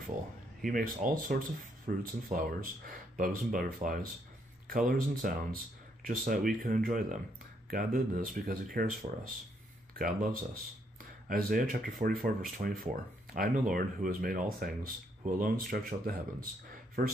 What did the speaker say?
He makes all sorts of fruits and flowers, bugs and butterflies, colors and sounds, just so that we can enjoy them. God did this because he cares for us. God loves us. Isaiah chapter 44, verse 24. I am the Lord who has made all things, who alone stretched out the heavens. 1